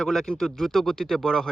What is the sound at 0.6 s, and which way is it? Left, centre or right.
Speech, centre.